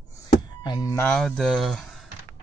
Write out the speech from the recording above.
And now the